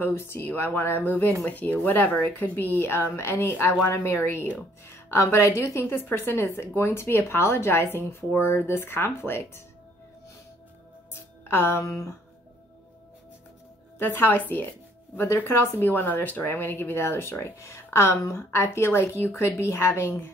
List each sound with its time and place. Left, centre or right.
0.0 s a woman's voice: left
11.1 s music: left
13.9 s a woman's voice: left
17.6 s a woman's voice: left